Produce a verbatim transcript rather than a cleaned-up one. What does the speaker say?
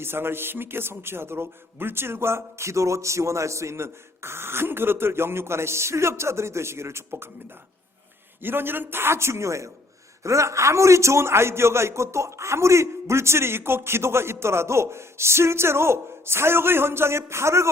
이상을 힘있게 성취하도록 물질과 기도로 지원할 수 있는 큰 그릇들, 영육간의 실력자들이 되시기를 축복합니다. 이런 일은 다 중요해요. 그러나 아무리 좋은 아이디어가 있고 또 아무리 물질이 있고 기도가 있더라도 실제로 사역의 현장에 발을